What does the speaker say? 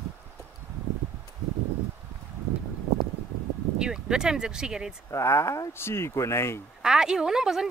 Iwe, ndo time dzekusvika here idzi? Ah, chiiko nhai? Ah, iwe unombozo.